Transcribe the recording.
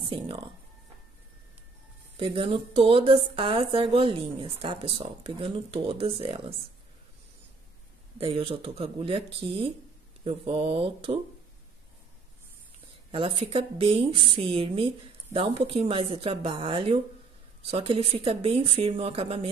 Assim, ó. Pegando todas as argolinhas, tá, pessoal? Pegando todas elas. Daí, eu já tô com a agulha aqui, eu volto. Ela fica bem firme, dá um pouquinho mais de trabalho, só que ele fica bem firme o acabamento.